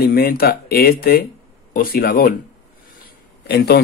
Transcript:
Alimenta este oscilador. Entonces,